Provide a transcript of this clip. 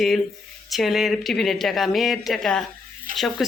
ছেলের টিফিনের টাকা, মেয়ের টাকা, সব কিছু।